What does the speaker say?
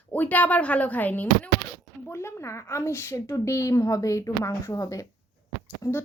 ওইটা আবার ভালো খায়নি, মানে ওর বললাম না আমিষ, একটু ডিম হবে, একটু মাংস হবে, কিন্তু।